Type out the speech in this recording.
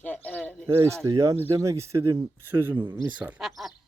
He işte yani demek istediğim sözüm misal.